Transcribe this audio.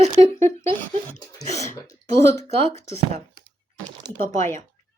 Плод кактуса і папая.